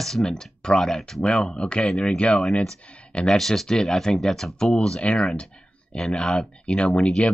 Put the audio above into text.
Product. Well, okay, there you go. And that's just it. I think that's a fool's errand. And, you know, when you give